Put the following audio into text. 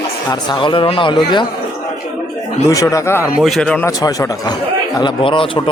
আর ছাগলের ওনা হলো গিয়া 200 টাকা, আর মহিষের ওনা 600 টাকা। তাহলে বড় ছোট।